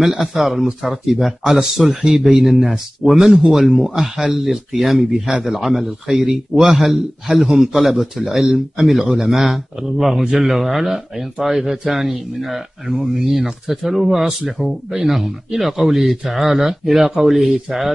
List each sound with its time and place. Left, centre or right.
0.0 s a man's voice: centre
2.1 s a man's voice: centre